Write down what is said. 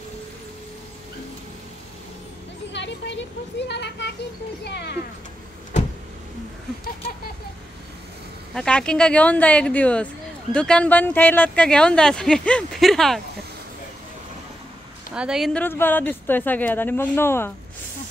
तुझी गाडी पहिली पुसली बाबा काकी तुझ्या. काकींका घेऊन जा एक दिवस, दुकान बंद ठेवलात का घेऊन जा सगळे फिराक. आता इंद्रूच बरा दिसतोय सगळ्यात आणि मग नोवा.